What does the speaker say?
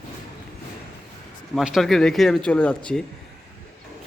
মাস্টারকে রেখেই আমি চলে যাচ্ছি।